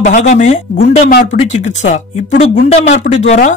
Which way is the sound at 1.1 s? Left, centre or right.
Left.